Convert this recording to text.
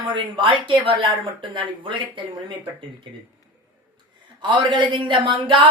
அவர்களின் வாழ்க்கை வரலாறு மட்டும்தான் இவ்வுலகத்தில் முழுமை பெற்றிருக்கிறது. அவர்களது இந்த மங்கா.